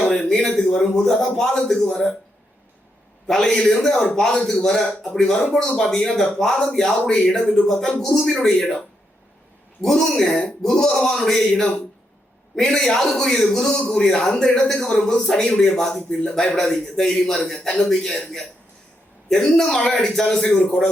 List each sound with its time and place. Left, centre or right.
0.0 s a man's voice: centre
3.2 s speech: centre
9.8 s speech: centre
20.2 s speech: left
20.5 s speech: centre